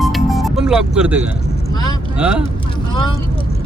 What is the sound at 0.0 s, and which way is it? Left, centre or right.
Music, centre.